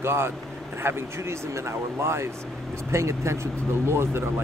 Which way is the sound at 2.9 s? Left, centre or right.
Right.